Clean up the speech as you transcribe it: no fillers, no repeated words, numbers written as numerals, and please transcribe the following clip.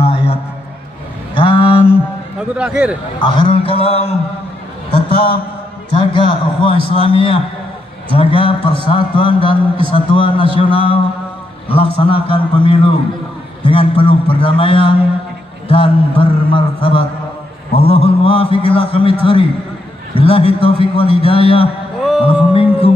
Rakyat. Dan lagu terakhir. Akhirul kalam, tetap jaga ukhuwah Islamiyah, jaga persatuan dan kesatuan nasional, laksanakan pemilu dengan penuh perdamaian dan bermartabat. Wallahul muwaffiq ila aqwamit thoriq. Billahi taufiq wal hidayah. Minkum.